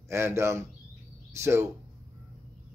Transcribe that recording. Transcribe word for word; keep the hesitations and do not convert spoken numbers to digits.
And um, so.